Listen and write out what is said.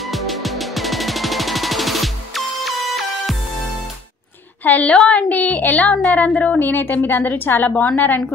Hello అండి, ఎలా ఉన్నారు అందరూ? నేనైతే మీరందరూ చాలా బాగున్నారు.